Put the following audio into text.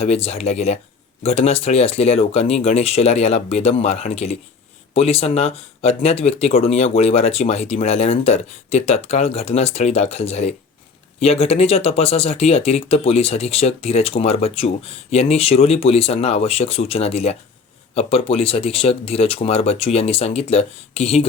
हवेत झाडल्या गेल्या. घटनास्थळी असलेल्या लोकांनी गणेश शेलार याला बेदम मारहाण केली. पोलिसांना अज्ञात व्यक्तीकडून या गोळीबाराची माहिती मिळाल्यानंतर ते तत्काळ घटनास्थळी दाखल झाले. या घटनेच्या तपासासाठी अतिरिक्त पोलीस अधीक्षक धीरजकुमार बच्चू यांनी शिरोली पोलिसांना आवश्यक सूचना दिल्या. अप्पर पोलीस अधीक्षक धीरजकुमार बच्चू यांनी सांगितलं की ही